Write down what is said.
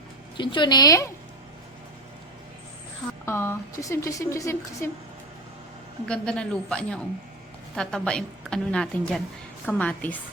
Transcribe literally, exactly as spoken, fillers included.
Chunchun eh? Oh, chusim, chusim, chusim, chusim. Ang ganda ng lupa niya, oh. Tataba yung ano natin dyan, kamatis.